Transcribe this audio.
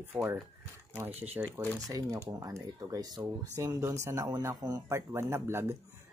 4. No, i-share ko rin sa inyo kung ano ito guys. So same doon sa nauna kong part 1 na vlog.